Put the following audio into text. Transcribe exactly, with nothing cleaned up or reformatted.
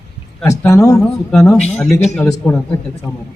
ಕಷ್ಟನೋ ಸುಖನೋ ಅಲ್ಲಿಗೆ ಕಳಿಸ್ಕೊಡಂತ ಕೆಲಸ ಮಾಡ್ತೀವಿ.